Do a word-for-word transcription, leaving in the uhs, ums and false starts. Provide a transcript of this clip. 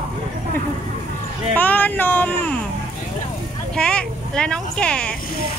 ป้อนนม แพะและน้องแกะ